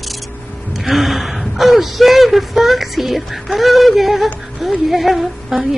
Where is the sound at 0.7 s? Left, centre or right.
Centre.